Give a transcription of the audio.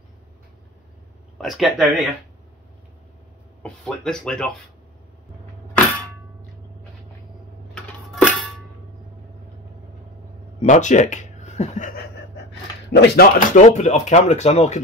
Let's get down here and flick this lid off. Magic. No, it's not. I just opened it off camera because I know